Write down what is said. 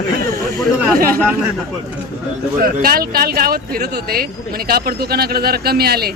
काल काल गावात फिरत होते, म्हणे कापड दुकानाकडे जरा कमी आले.